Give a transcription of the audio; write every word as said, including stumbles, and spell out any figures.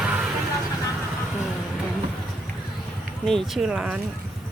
อืม นี่ชื่อร้าน